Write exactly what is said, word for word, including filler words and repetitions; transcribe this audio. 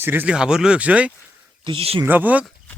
Seriously घाबरलो अक्षय, तिची शिंगा बघ.